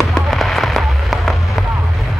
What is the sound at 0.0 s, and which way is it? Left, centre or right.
Fireworks, centre.